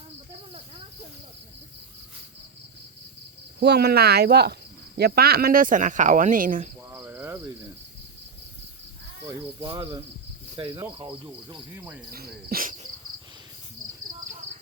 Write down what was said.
ห่วงมันหลายบ่อย่าปะมันเด้อสนะเขาอันนี้นะ ปลาแล้วพี่เนี่ย ก็หิวปลาแล้วใส่น้ำเขาอยู่ช่วงนี้ไม่เองเลย